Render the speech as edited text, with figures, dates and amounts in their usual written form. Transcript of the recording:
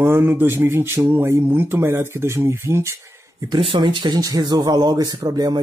Ano 2021 aí muito melhor do que 2020 e principalmente que a gente resolva logo esse problema.